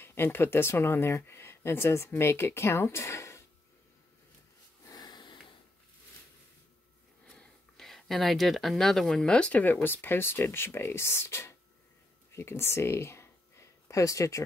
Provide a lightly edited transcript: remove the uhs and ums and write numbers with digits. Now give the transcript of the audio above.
And put this one on there. And it says, make it count. And I did another one. Most of it was postage based. If you can see, postage or